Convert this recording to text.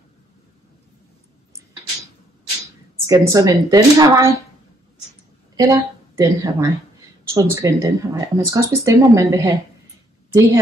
Skal den så vende den her vej, eller den her vej? Jeg tror, den skal vende den her vej. Og man skal også bestemme, om man vil have det her.